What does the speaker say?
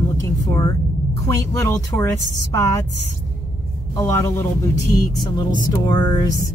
Looking for quaint little tourist spots, a lot of little boutiques and little stores.